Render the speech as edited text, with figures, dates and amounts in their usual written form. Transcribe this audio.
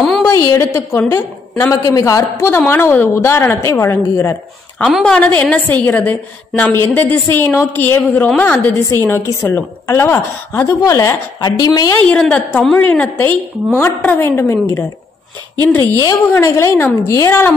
அம்பை எடுத்துக்கொண்டு நமக்கு மிக அற்புதமான ஒரு உதாரணத்தை வழங்குகிறார். அம்பானது என்ன செய்கிறது? நாம் எந்த திசையை நோக்கி ஏவுகிறோமோ அந்த திசையை நோக்கி செல்லும் அல்லவா? அதுபோல அடிமையா இருந்த தமிழினத்தை மாற்ற வேண்டும் என்கிறார். இன்று ஏவுகணைகளை நாம் ஏராளம்.